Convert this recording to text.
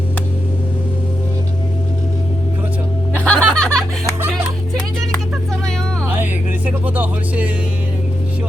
그렇죠. 제일 재밌게 탔잖아요. 아니, 그래 생각보다 훨씬.